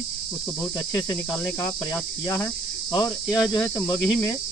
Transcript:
उसको बहुत अच्छे से निकालने का प्रयास किया है। और यह जो है सो मगही में।